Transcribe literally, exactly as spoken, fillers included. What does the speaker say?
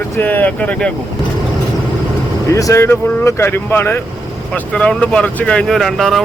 ഒക്കെ റെഡിയാക്കും. ഈ side full കരിമ്പാണ്. First round പറിച്ചു കഴിഞ്ഞു, രണ്ടാം റൗണ്ട്.